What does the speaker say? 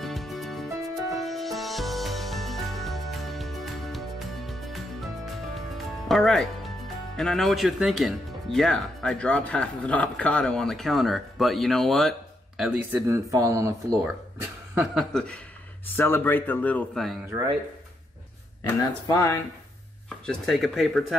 All right, and I know what you're thinking. Yeah, I dropped half of an avocado on the counter, but you know what? At least it didn't fall on the floor. Celebrate the little things, right? And that's fine. Just take a paper towel.